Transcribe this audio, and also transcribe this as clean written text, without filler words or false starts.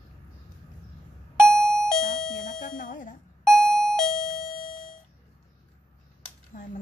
Đó, giờ nó kết nối rồi đó. Rồi mình.